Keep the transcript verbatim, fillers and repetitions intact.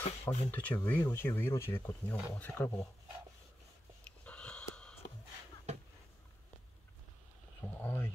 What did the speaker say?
아, 얘는 대체 왜 이러지? 왜 이러지? 이랬거든요. 와, 색깔 봐봐. 그래서 아,